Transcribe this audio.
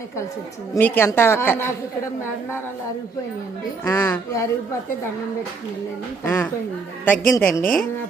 కలిసి వచ్చింది. మీకు ఎంత? నాకు ఇక్కడ మెడనరాలు అరిగిపోయినాయండి. ఈ అరిగిపోతే దండం పెట్టుకుని వెళ్ళాను, తగ్గిపోయింది. తగ్గిందండి.